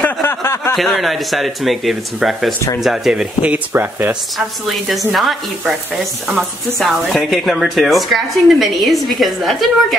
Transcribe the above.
Taylor and I decided to make David some breakfast. Turns out David hates breakfast. Absolutely does not eat breakfast unless it's a salad. Pancake number 2. Scratching the minis because that didn't work